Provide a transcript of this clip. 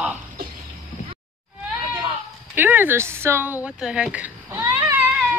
You guys are so, what the heck?